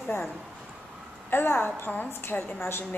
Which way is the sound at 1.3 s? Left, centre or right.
Left.